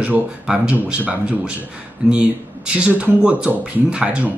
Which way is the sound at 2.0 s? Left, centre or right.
Centre.